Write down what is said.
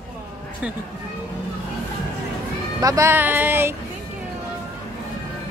Bye-bye!